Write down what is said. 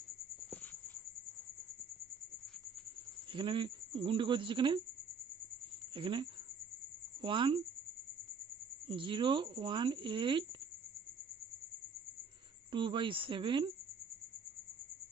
এখানে আমি গুণটি করে দিচ্ছি। এখানে 1 0 1 8 2 by 7।